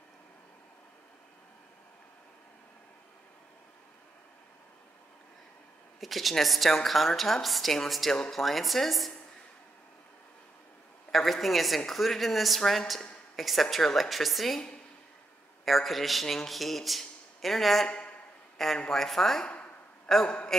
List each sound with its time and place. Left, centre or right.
5.9 s a man's voice: centre
11.1 s a man's voice: centre
15.6 s a man's voice: centre
17.8 s speech: left
18.8 s a woman's voice: centre